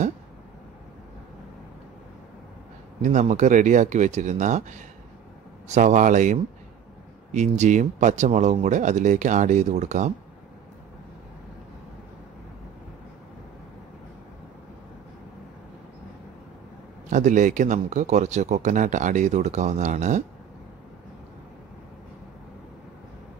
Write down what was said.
ഇനി നമുക്ക് റെഡിയാക്കി വെച്ചിരുന്ന സവാളയും ഇഞ്ചിയും പച്ചമുളകും കൂടെ അതിലേക്ക് ആഡ് ചെയ്ത് കൊടുക്കാം. അതിലേക്ക് നമുക്ക് കുറച്ച് കൊക്കനട്ട് ആഡ് ചെയ്ത് കൊടുക്കാവുന്നതാണ്.